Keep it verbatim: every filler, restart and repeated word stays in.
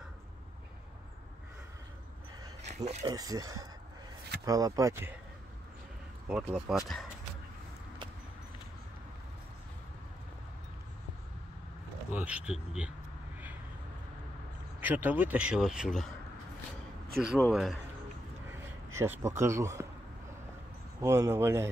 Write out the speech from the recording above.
Ну, если по лопате, вот лопата. Вон штык где. Что-то вытащил отсюда. Тяжелое. Сейчас покажу. Вон она валяется.